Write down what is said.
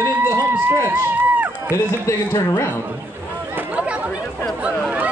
And in the home stretch, it is if they can turn around.